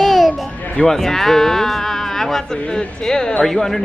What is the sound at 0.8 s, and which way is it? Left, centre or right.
Speech, centre.